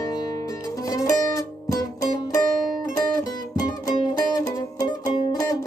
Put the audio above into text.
(no speech)